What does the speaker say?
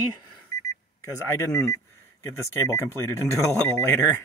Because I didn't get this cable completed until a little later.